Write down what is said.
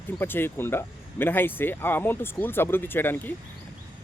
వర్తింప చేయకుండా మినహాయిస్తే ఆ అమౌంట్ స్కూల్స్ అభివృద్ధి చేయడానికి.